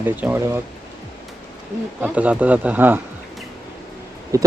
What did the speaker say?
त्याच्यामुळे मग आता जाता जाता हां. इथे.